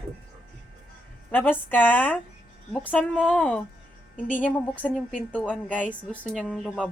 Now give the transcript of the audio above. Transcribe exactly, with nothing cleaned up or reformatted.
Labas ka? Buksan mo. Hindi niya mabuksan yung pintuan, guys. Gusto niyang lumabas.